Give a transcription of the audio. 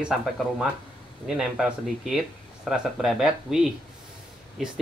Sampai ke rumah. Ini nempel sedikit, sereset brebet. Wih.